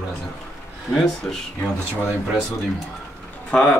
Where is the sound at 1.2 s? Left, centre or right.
Centre.